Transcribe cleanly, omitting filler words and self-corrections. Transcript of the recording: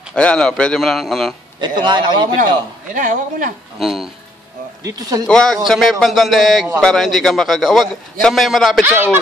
Ayan, oh, pwede mo nang ano. Ito nga, nakaipit na. Ayan na, hawak mo na. Dito sa Huwag, sa may bandang leeg para hindi ka makaga. Huwag, sa may malapit sa ulo.